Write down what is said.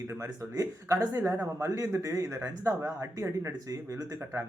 மாதிரி சொல்லி கடைசியில நம்ம மல்லி வந்துட்டு இந்த ரஞ்சிதாவை அடி அடி நடிச்சு வெளுத்து கட்டுறாங்க.